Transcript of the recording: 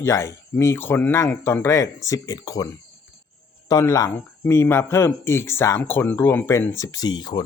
ใหญ่มีคนนั่งตอนแรก 11 คน ตอนหลังมีมาเพิ่มอีก 3 คนรวมเป็น 14 คน